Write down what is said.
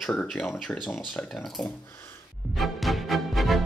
Trigger geometry is almost identical.